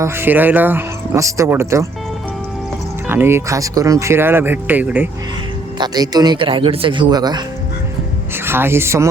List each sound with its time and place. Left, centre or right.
0.0 s speech: centre
3.1 s speech: centre
8.4 s speech: centre